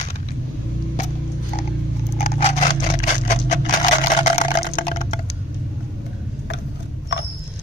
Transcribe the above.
(no speech)